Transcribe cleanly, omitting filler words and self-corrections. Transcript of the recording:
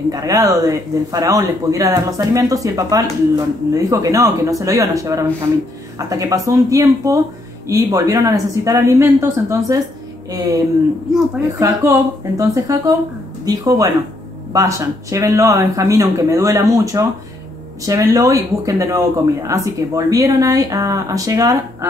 Encargado del faraón les pudiera dar los alimentos, y el papá le dijo que no se lo iban a llevar a Benjamín. Hasta que pasó un tiempo y volvieron a necesitar alimentos, entonces Jacob dijo, bueno, vayan, llévenlo a Benjamín aunque me duela mucho, llévenlo y busquen de nuevo comida. Así que volvieron a llegar.